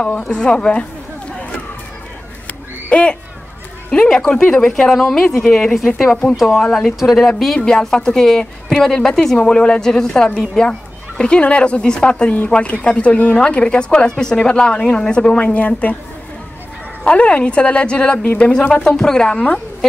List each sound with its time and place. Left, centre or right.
0.3 s a woman's voice: centre
2.4 s a sound: left
3.9 s a woman's voice: centre
4.7 s a woman's voice: centre
7.5 s a woman's voice: centre
15.4 s a woman's voice: left
17.0 s a woman's voice: left
19.3 s a woman's voice: left
19.8 s speech: centre